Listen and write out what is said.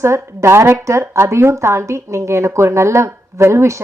Director, அதையும் தாண்டி நீங்கள் எனக்கு ஒரு நல்ல வெல்விஷர்.